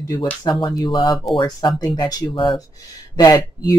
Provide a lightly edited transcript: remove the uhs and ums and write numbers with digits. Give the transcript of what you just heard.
Do with someone you love or something that you love that you